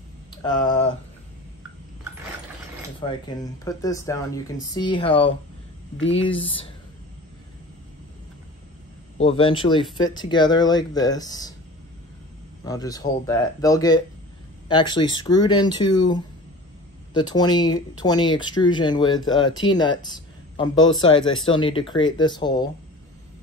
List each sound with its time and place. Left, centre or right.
0.4 s speech: centre
3.0 s speech: centre
6.4 s speech: centre
9.2 s speech: centre
12.6 s speech: centre